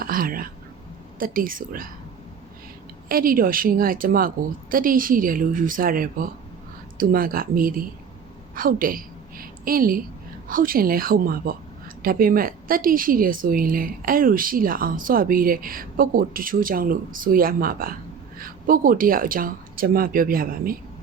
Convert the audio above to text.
အာဟာရသတ္တိဆိုတာ။အဲ့ဒီတော့ရှင်ကကျမကိုသတ္တိရှိတယ်လို့ယူဆတယ်ပေါ့။သူမကမေးသည်။ဟုတ်တယ်အင်းလေဟုတ်ချင်လဲဟုတ်မှာပေါ့။ဒါပေမဲ့သတ္တိရှိတယ်ဆိုရင်လဲအဲ့လိုရှိလာအောင်ဆွပေးတဲ့ပုဂ္ဂိုလ်တချို့ကြောင့်လို့ဆိုရမှာပါ။ပုဂ္ဂိုလ်တယောက်အကြောင်းကျမပြောပြပါမယ်။